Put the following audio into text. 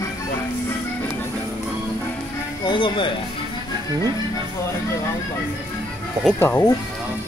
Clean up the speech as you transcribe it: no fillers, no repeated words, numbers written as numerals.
我嗰個咩嚟啊？嗯？火狗？